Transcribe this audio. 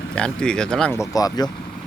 จารย์ตุ้ยก็กำลังประกอบอยู่